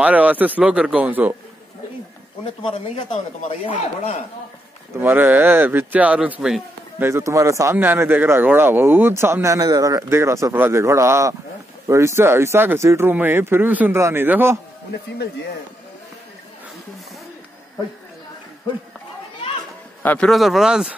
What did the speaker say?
तुम्हारे वास्ते स्लो कर कहूँ सो। उन्हें तुम्हारा नहीं जाता, उन्हें तुम्हारा ये है घोड़ा तुम्हारे पीछे आ रहा उसमें, नहीं तो तुम्हारे सामने आने देख रहा घोड़ा, बहुत सामने आने देख रहा सरफराज घोड़ा। तो इससे ऐसा घसीट रूम में फिर भी सुन रहा नहीं। देखो उन्हें फीमेल जी है। हाँ फिर सरफराज।